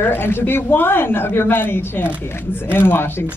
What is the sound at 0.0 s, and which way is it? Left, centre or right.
Speech, left.